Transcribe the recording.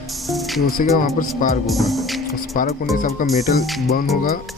तो उससे क्या वहाँ पर स्पार्क होगा, स्पार्क होने से आपका मेटल बर्न होगा।